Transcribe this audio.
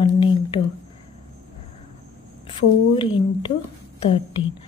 1 into 4 into 13.